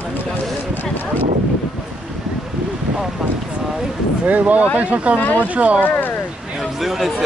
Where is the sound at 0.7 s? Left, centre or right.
Left.